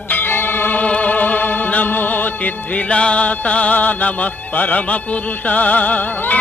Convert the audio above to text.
నమో చిద్విలాస నమః పరమపురుష.